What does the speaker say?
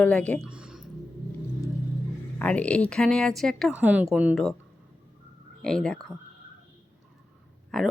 লাগে। আর এইখানে আছে একটা হোমকুণ্ড, এই দেখো। আর।